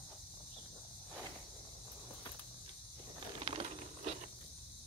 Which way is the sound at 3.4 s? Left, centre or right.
Right.